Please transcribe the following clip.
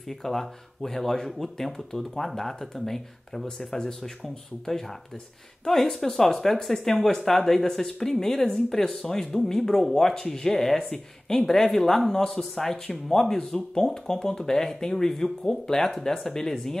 Fica lá o relógio o tempo todo com a data também para você fazer suas consultas rápidas. Então é isso, pessoal. Espero que vocês tenham gostado aí dessas primeiras impressões do Mibro Watch GS. Em breve lá no nosso site mobizul.com.br tem o review completo dessa belezinha.